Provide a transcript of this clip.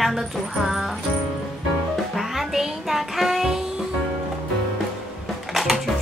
样的组合，把它电影打开。